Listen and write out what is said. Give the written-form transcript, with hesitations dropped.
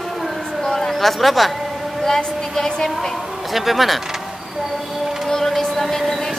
Sekolah. Kelas berapa? Kelas 3 SMP. SMP mana? Nurul Islam Indonesia.